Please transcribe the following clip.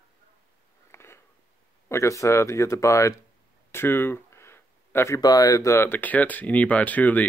Like I said, you have to buy two. After you buy the kit, you need to buy two of the